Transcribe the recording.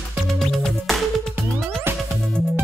(no speech)